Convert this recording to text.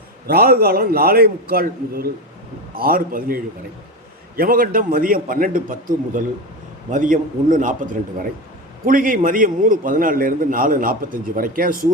ராகு காலம் 4:45 முதல் 6:17 வரை. யமகண்டம் மதியம் 12:10 முதல் மதியம் 1:42 வரை. குளிகை மதியம் 3:14 4:45 வரைக்கும்.